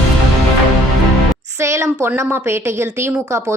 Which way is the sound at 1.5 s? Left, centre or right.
Right.